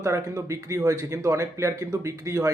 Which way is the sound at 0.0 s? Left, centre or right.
Right.